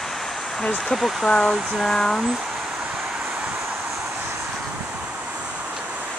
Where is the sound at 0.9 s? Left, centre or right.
Centre.